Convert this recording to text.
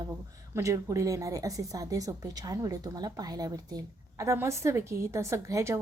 बघू, म्हणजे पुढील येणारे असे साधे सोपे छान व्हिडिओ तुम्हाला पाहायला भेटतील. आता मस्तपैकी इथं सगळ्या ज्या.